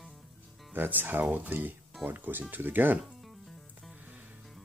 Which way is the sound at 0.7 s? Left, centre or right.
Right.